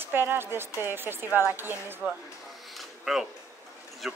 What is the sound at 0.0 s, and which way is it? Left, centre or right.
A woman's voice, right.